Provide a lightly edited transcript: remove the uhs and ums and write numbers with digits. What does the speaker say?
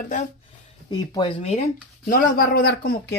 ¿Verdad? Y pues miren, no las va a rodar como quiera.